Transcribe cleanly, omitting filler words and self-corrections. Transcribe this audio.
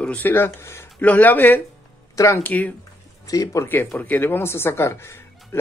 Bruselas. Los lavé, tranqui, ¿sí? ¿Por qué? Porque le vamos a sacar.